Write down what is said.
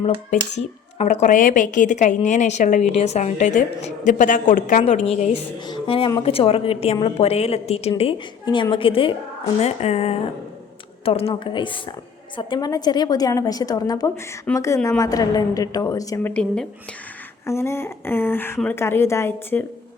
നമ്മളൊപ്പച്ചി അവിടെ കുറേ പാക്ക് ചെയ്ത് കഴിഞ്ഞതിന് ശേഷമുള്ള വീഡിയോസാണ് കേട്ടോ ഇത്. ഇതിപ്പോൾ ഇതാ കൊടുക്കാൻ തുടങ്ങി ഗൈസ്. അങ്ങനെ നമുക്ക് ചോറൊക്കെ കിട്ടി, നമ്മൾ പുരയിലെത്തിയിട്ടുണ്ട്. ഇനി നമുക്കിത് ഒന്ന് തുറന്ന് നോക്കാം ഗൈസ്. സത്യം പറഞ്ഞാൽ ചെറിയ പൊതിയാണ്, പക്ഷേ തുറന്നപ്പം നമുക്ക് തിന്നാൽ മാത്രമല്ല ഉണ്ട് കേട്ടോ, ഒരു ചെമ്പട്ടി ഉണ്ട്. അങ്ങനെ നമ്മൾ കറി ഇതായിച്ച്.